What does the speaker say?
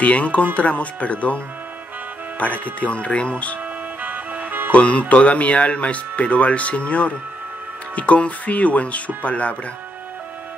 Ti encontramos perdón para que te honremos. Con toda mi alma espero al Señor y confío en su palabra.